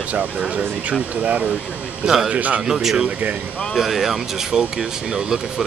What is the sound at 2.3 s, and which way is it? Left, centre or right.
Speech, right.